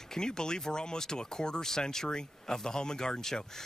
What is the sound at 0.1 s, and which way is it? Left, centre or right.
Speech, left.